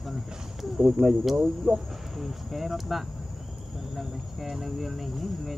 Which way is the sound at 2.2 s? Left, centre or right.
Centre.